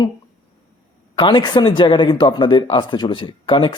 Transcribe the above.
কানেকশানের জায়গাটা কিন্তু আপনাদের আসতে চলেছে।